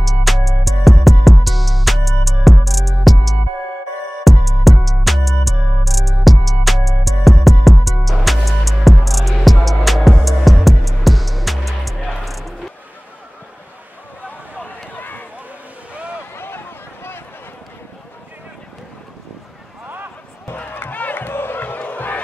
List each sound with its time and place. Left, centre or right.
0.0 s music: centre
14.6 s run: left
16.3 s a sound: left
20.5 s crowd: left